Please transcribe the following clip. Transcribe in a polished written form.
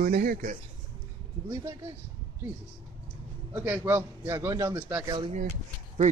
Doing a haircut. You believe that, guys? Jesus. Okay, well, yeah, going down this back alley here. Very